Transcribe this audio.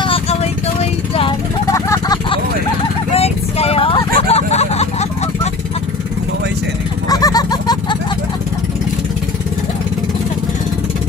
Mga kaway-kaway dyan. Okay. Friends kayo? Kumaway siya, hindi kumaway.